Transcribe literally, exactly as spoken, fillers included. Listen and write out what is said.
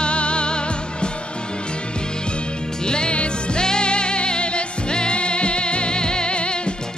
Le stelle, le stelle.